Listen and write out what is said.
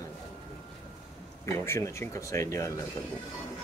И вообще начинка вся идеальная, как бы.